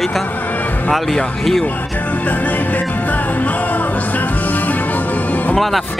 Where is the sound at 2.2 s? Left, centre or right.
Left.